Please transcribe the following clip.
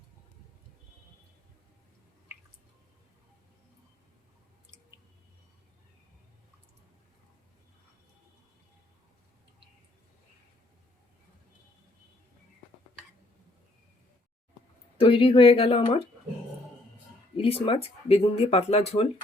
তৈরি হয়ে গেল আমার ইলিশ মাছ বেগুন দিয়ে পাতলা ঝোল।